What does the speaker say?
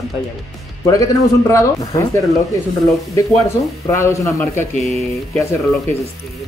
Pantalla, güey. Por acá tenemos un Rado. Ajá. Este reloj es un reloj de cuarzo. Rado es una marca que hace relojes.